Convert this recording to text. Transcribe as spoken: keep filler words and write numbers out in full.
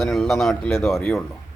ഉള്ള നാട്ടിലേതോ അറിയുള്ളൂ.